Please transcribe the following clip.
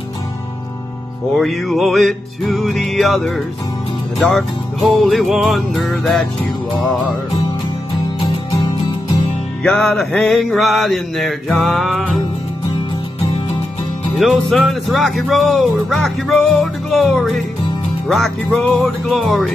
For you owe it to the others, the dark, holy wonder that you are. You gotta hang right in there, John. You know, son, it's a rocky road to glory, rocky road to glory.